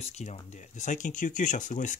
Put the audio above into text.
好きなんで、最近救急車すごい好